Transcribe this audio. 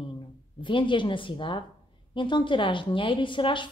Vende-as na cidade, então terás dinheiro e serás